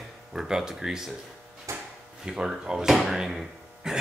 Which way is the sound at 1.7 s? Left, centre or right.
Right.